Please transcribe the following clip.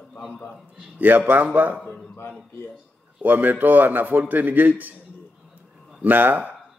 Ya Pamba, wametoa na Fountain Gate na.